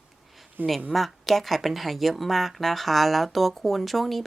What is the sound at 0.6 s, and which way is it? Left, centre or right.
Speech, right.